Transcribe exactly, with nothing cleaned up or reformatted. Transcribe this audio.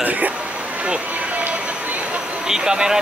Oh. E-kamera.